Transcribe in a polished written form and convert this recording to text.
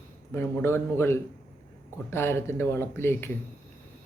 പിന്നെ മുടവൻമുകൾ കൊട്ടാരത്തിന്റെ വളപ്പിലേക്ക്.